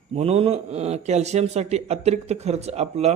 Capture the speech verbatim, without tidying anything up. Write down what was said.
म्हणून अ, कॅल्शियमसाठी अतिरिक्त खर्च आपला.